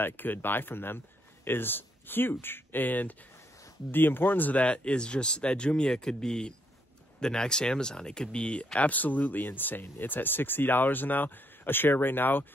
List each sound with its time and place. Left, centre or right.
0.0 s speech: left
8.7 s speech: left